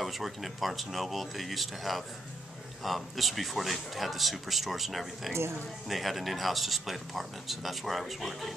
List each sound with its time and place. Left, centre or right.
0.0 s speech: centre
5.3 s speech: right
5.9 s speech: centre